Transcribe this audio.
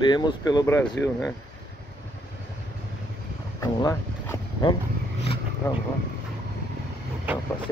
Lemos pelo Brasil, né? Vamos lá? Vamos? Vamos lá. Vamos passear.